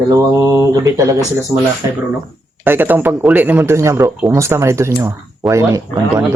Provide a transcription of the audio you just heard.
Dalawang gabi talaga sila sumalakay, bro, no? Ay katong pag uli nimo to niya, bro. Kumusta man ito sa inyo? Why ni kuan?